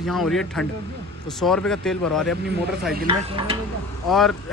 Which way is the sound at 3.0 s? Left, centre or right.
Centre.